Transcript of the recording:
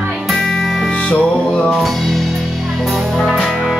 So long.